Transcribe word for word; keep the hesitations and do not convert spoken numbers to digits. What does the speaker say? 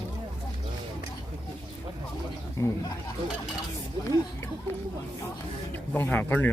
อืม ต้องหาข้าวเหนียว